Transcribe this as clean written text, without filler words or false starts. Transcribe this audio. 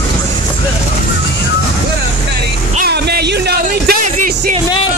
What up, Cuddy? Oh, man, you know we does this shit, man.